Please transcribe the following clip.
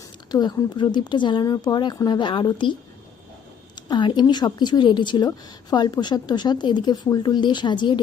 তো এখন প্রদীপটা জ্বালানোর পর এখন হবে আরতি। আর এমনি সব কিছুই রেডি ছিল, ফল প্রসাদ তোসাদ, এদিকে ফুল টুল দিয়ে সাজিয়ে।